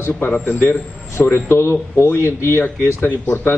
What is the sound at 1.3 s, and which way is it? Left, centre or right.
A man's voice, left.